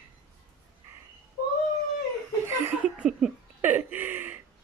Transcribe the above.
Why?